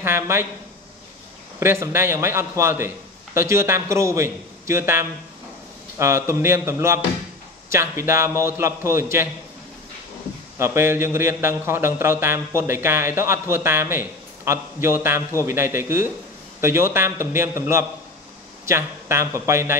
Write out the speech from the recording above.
ថាម៉េច ព្រះសម្ដែងយ៉ាងម៉េច អត់ខ្វល់ទេ ទៅជឿតាមគ្រូវិញ ជឿតាមទំនៀមទម្លាប់ចាស់ពីដើមមកធ្លាប់ធ្វើអញ្ចេះ ដល់ពេលយើងរៀនដឹងខុសដឹងត្រូវតាមពុទ្ធដីកាអីទៅ អត់ធ្វើតាមទេ អត់យកតាមធម៌វិន័យទេ គឺទៅយកតាមទំនៀមទម្លាប់ចាស់តាមប្រពៃណី។